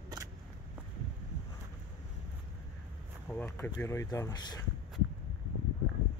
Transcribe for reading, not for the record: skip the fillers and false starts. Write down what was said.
Ovako je bilo i danas.